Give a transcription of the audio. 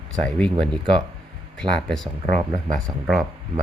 สายวิ่งวันนี้ก็พลาดไป 2 รอบนะมา 2 รอบมา